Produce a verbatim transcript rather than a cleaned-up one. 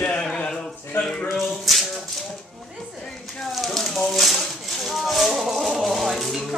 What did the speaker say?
Yeah, I got a little Cut it real careful. What is it? There you go. Oh, I see.